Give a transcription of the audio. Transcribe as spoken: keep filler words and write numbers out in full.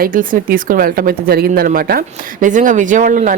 సైకిల్స్ని తీసుకుని వెళ్ళటం అయితే జరిగిందనమాట. నిజంగా విజయవాడలో.